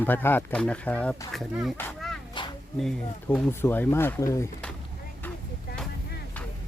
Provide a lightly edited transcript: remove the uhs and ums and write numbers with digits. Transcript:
พระธาตุกันนะครับคันนี้ นี่ธงสวยมากเลย